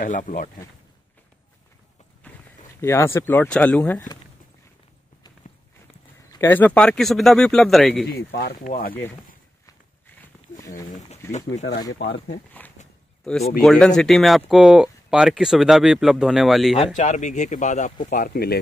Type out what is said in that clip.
पहला प्लॉट है। यहाँ से प्लॉट चालू है। क्या इसमें पार्क की सुविधा भी उपलब्ध रहेगी? जी, पार्क वो आगे है, 20 मीटर आगे पार्क है। तो इस गोल्डन सिटी में आपको पार्क की सुविधा भी उपलब्ध होने वाली है। हर 4 बीघे के बाद आपको पार्क मिलेगा।